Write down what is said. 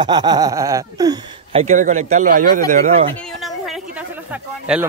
Hay que recolectar los ayotes, de verdad. De una mujer es quitarse los tacones. Es lo